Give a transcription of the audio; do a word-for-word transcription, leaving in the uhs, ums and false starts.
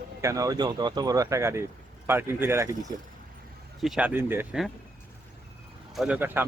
কেন ওই দেখো, অত বড় একটা গাড়ি পার্কিং করে রাখি দিছে। কি স্বাধীন দেশ, হ্যাঁ। ওই দেখো।